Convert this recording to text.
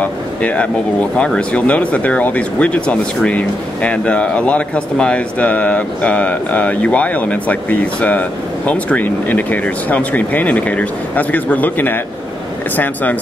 At Mobile World Congress, you'll notice that there are all these widgets on the screen and a lot of customized UI elements like these home screen indicators, home screen pane indicators. That's because we're looking at Samsung's